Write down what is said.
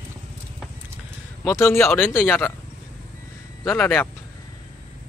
Một thương hiệu đến từ Nhật ạ. Rất là đẹp.